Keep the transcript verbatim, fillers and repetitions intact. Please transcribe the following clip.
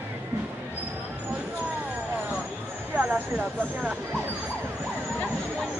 Qui a lâché là? Toi, bien lâché.